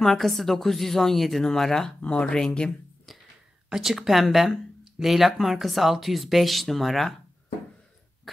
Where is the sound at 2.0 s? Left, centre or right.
Left.